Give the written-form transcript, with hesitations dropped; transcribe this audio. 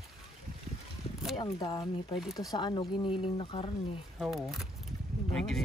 Ay, ang dami. Pwede ito sa ano, giniling na karne. Oo. Diba? May.